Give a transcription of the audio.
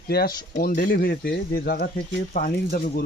Cash on ডেলিভারিতে যে জায়গা থেকে পানির দামে গরু।